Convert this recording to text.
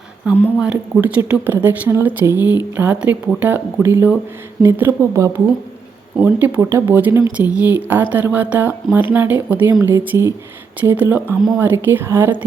అమ్మవారి గుడి చుట్టూ ప్రదక్షిణలు చెయ్యి. రాత్రిపూట గుడిలో నిద్రపో బాబు. ఒంటిపూట భోజనం చెయ్యి. ఆ తర్వాత మర్నాడే ఉదయం లేచి చేతిలో అమ్మవారికి హారతి.